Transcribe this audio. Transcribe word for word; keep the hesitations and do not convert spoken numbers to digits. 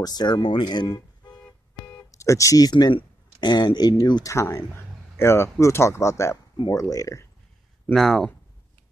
Ceremony and achievement and a new time. Uh, we'll talk about that more later. Now,